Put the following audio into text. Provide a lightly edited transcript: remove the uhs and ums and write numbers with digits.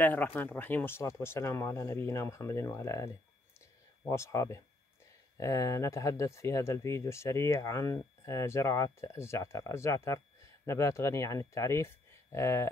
الله الرحمن الرحيم، والصلاة والسلام على نبينا محمد وعلى آله وأصحابه. نتحدث في هذا الفيديو السريع عن زراعة الزعتر. الزعتر نبات غني عن التعريف.